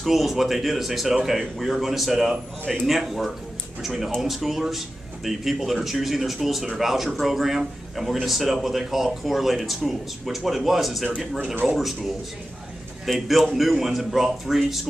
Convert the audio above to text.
Schools, what they did is they said, okay, we are going to set up a network between the homeschoolers, the people that are choosing their schools to their voucher program, and we're going to set up what they call correlated schools, which what it was is they were getting rid of their older schools. They built new ones and brought three schools.